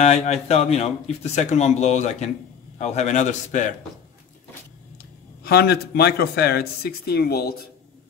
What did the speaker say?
I thought, you know, if the second one blows, I'll have another spare. 100 microfarads, 16 volt.